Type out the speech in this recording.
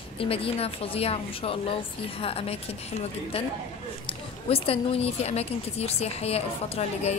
المدينة فظيعة ما شاء الله، وفيها أماكن حلوة جدا، واستنوني في أماكن كتير سياحية الفترة اللي جاية.